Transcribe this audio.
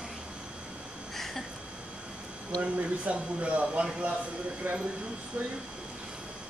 One maybe some put one glass of the cranberry juice for you.